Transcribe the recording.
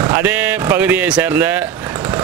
அதே பகுதியை சேர்ந்த